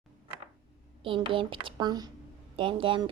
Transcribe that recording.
Dem dem piti pam. Dem dem.